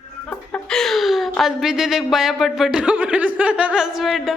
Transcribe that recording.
ಅದು ಬಿದ್ದಿದ್ದಕ್ಕೆ ಭಯ ಪಟ್ಬಿಟ್ರು ಫ್ರೆಂಡ್ಸ್ ನನ್ನ ಹಸ್ಬೆಂಡ್.